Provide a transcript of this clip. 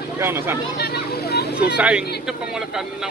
You understand? So saayiŋ nte faŋo le ka n na